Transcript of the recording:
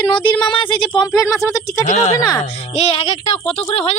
নদীর মামা সেই যে পমফ্লেট মাছের মতো টিকা টিকা ওঠে না, এই এক একটা কত করে হয়?